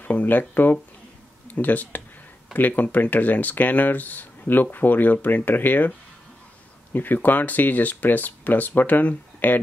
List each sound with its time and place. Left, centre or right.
0.0 s speech: left